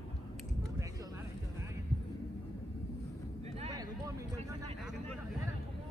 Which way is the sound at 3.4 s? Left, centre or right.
Right.